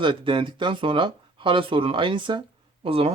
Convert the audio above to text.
Denedikten sonra hala sorun aynıysa o zaman.